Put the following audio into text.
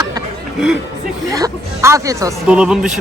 Afiyet olsun. Dolabın dışı.